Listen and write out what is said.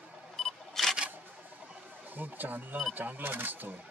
खूप चांगला चांगला दिसतो.